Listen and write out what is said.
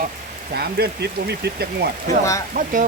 3 เดือนติดบ่มีผิดจักงวด ถือว่า มาเจอ